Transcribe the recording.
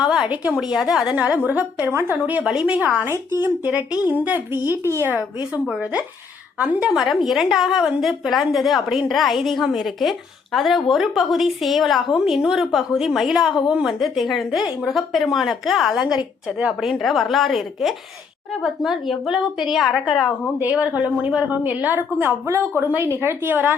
அழிக்க முடியாது. அதனால முருகப்பெருமான் தன்னுடைய வலிமைகள் அனைத்தையும் திரட்டி இந்த ஈட்டியை வீசும் பொழுது அந்த மரம் இரண்டாக வந்து பிளந்தது அப்படின்ற ஐதீகம் இருக்கு. அதில் ஒரு பகுதி சேவலாகவும் இன்னொரு பகுதி மயிலாகவும் வந்து திகழ்ந்து முருகப்பெருமானுக்கு அலங்கரிச்சது அப்படின்ற வரலாறு இருக்கு. சூரபத்மர் எவ்வளவு பெரிய அரக்கராகவும் தேவர்களும் முனிவர்களும் எல்லாருக்கும் அவ்வளவு கொடுமை நிகழ்த்தியவராக.